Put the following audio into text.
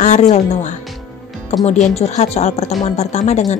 Ariel Noah kemudian curhat soal pertemuan pertama dengan